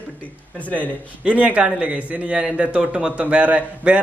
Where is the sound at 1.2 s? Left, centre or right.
Right.